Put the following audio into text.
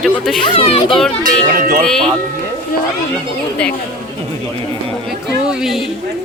এটা কত সুন্দর দেখতে, দেখো খুবই খুবই।